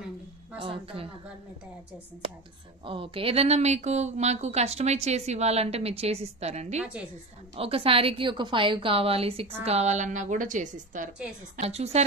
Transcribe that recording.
మా సొంత మగ్గాల మీద తయారు చేసిన శారీస్. ఓకే, ఏదన్నా మీకు మాకు కస్టమైజ్ చేసి ఇవ్వాలంటే మీరు చేసిస్తారండి? చేసిస్తాను. ఒక శారీకి ఒక 5 కావాలి, 6 కావాలన్నా కూడా చేసిస్తారు. చేసిస్తాను. చూసారు.